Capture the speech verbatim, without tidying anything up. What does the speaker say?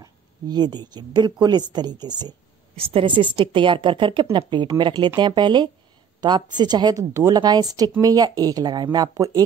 ये देखिए बिल्कुल इस तरीके से। इस तरह से स्टिक तैयार कर करके अपना प्लेट में रख लेते हैं पहले। तो आपसे चाहे तो दो लगाएं स्टिक में या एक लगाएं। मैं आपको एक।